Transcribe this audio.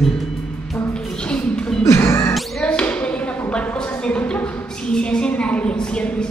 Ok, entonces solo se pueden ocupar cosas del otro si se hacen aleaciones.